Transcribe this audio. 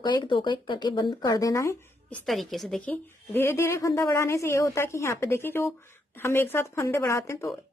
का एक दो का एक करके बंद कर देना है इस तरीके से। देखिए धीरे धीरे फंदा बढ़ाने से ये होता है कि यहाँ पे देखिए जो हम एक साथ फंदे बढ़ाते हैं तो।